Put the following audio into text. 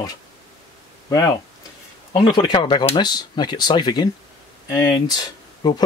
Wow. I'm going to put the cover back on this, make it safe again, and we'll put